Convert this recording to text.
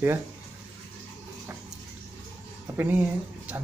Ya. Tapi ini cantik.